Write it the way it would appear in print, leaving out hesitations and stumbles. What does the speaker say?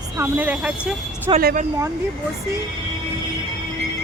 সামনে দেখাচ্ছে। চলো এবার মন দিয়ে বসি।